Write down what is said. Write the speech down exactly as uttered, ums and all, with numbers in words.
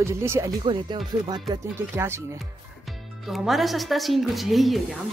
तो जल्दी से अली को लेते हैं और फिर बात करते हैं कि क्या सीन है। तो हमारा सस्ता सीन कुछ यही है कि हम।